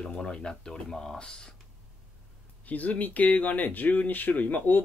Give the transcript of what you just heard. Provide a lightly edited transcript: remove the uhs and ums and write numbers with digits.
のものになっております。歪み系がね、12種類、まあ、大